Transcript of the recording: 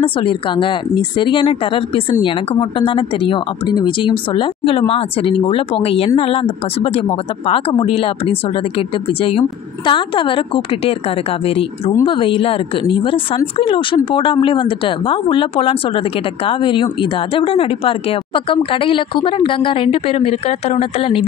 சொல்லியிருக்காங்க, நீ சரியான டெரர் பீஸ்ன்னு எனக்கு மட்டும் தானே தெரியும் அப்படின்னு விஜயும் சொல்ல, நீங்களுமா சரி நீங்கள் உள்ளே போங்க, என்னால அந்த பசுபதிய முகத்தை பார்க்க முடியல அப்படின்னு சொல்றதை கேட்டு விஜயும் தாத்தா வேற கூப்பிட்டுட்டே இருக்காரு. காவேரி ரொம்ப வெயிலா இருக்கு, நீ வேற சன்ஸ்கிரீன் லோஷன் போடாமலே வந்துட்ட, வா உள்ள போலான்னு சொல்றதை கேட்ட காவேரியும் இது அதை விட நடிப்பா இருக்கே. பக்கம் கடையில குமரன் கங்கா ரெண்டு பேரும் இருக்கிற தருணத்துல.